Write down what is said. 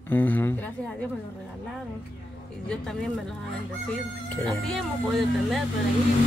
Gracias a Dios me los regalaron. Y Dios también me los ha bendecido. Sí. Así hemos podido tener, pero ahí.